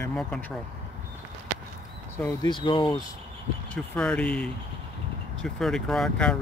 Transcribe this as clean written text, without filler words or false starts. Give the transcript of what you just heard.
MoControl. So this goes 230 car